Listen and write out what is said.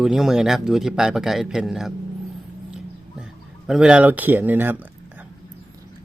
ดูนิ้วมือนะครับ ดูที่ปลายปากกา S Pen นะครับ มันเวลาเราเขียนเนี่ยนะครับ